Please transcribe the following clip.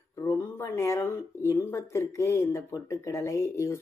ரொம்ப நேரம் இன்பத்திற்கு இந்த பொட்டுக்கடலை யூஸ்.